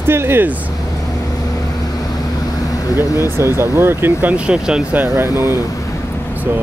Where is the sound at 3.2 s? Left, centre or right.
Right; by 4.8 s centre.